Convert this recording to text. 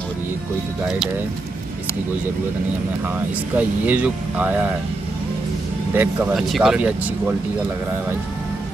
और ये कोई गाइड है, इसकी कोई ज़रूरत नहीं हमें। हाँ, इसका ये जो आया है बैक कवर काफ़ी अच्छी क्वालिटी का लग रहा है भाई।